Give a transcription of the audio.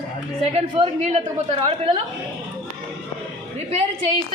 Second ఫ్లోర్కి నీళ్ళు ఎత్తుకుపోతారు ఆడపిల్లలు. రిపేర్ చేయిస్తే.